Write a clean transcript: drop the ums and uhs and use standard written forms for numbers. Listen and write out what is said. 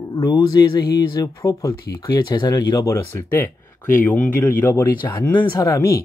Loses his property, 그의 재산을 잃어버렸을 때 그의 용기를 잃어버리지 않는 사람이.